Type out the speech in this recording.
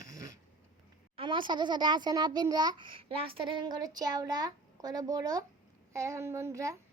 আমার সাথে সাথে আছেন আপনারা। রাস্তা দেখেন করে চেওড়া করে বড়। এখন বন্ধুরা।